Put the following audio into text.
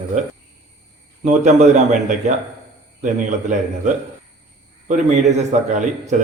150 gram വെണ്ടയ്ക്ക നീളത്തിലരിഞ്ഞത്, ഒരു medium size തക്കാളി.